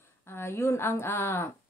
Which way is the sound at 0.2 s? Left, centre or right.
Left.